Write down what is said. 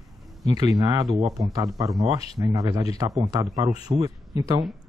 Inclinado ou apontado para o norte, né? Na verdade ele está apontado para o sul. Então,